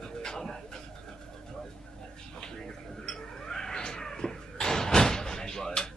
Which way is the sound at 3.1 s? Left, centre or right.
Left.